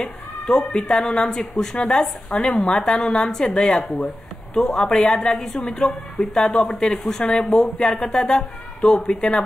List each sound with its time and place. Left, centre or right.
0.0 s cat: centre
0.9 s a woman's voice: centre